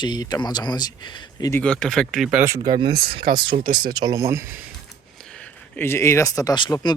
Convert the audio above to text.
এইটা মাঝামাঝি। এইদিকেও একটা factory, parachute garments, কাজ চলতেছে, চলমান। এই যে এই রাস্তাটা আসলো আপনার।